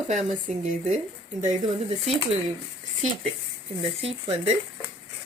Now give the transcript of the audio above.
Famous இங்கே இது. இந்த இது வந்து இந்த சீட்டு, இந்த சீட் வந்து.